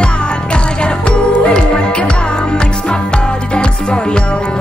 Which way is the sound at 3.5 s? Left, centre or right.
Left.